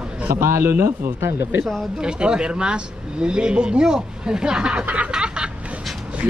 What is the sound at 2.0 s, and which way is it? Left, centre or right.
Speech, right.